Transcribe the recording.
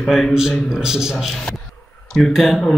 By using the SSH. You can.